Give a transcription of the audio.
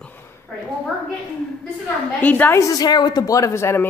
Right, well, we're getting, this is our medicine. He dyes his hair with the blood of his enemy.